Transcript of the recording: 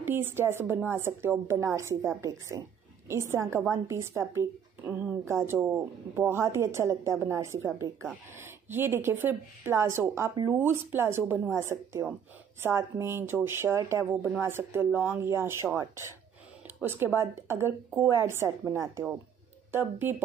Piece dress बनवा सकते हो बनारसी फैब्रिक से। इस तरह का one piece fabric का जो बहुत ही अच्छा लगता है बनारसी फैब्रिक का। ये देखिए, फिर प्लाजो, आप लूज़ प्लाजो बनवा सकते हो, साथ में जो शर्ट है वो बनवा सकते हो लॉन्ग या शॉर्ट। उसके बाद अगर को एड सेट बनाते हो तब भी।